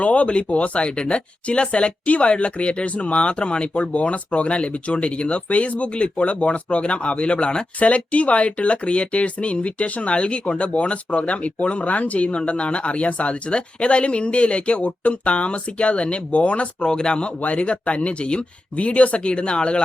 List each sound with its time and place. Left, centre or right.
0.0 s speech: left
16.8 s speech: centre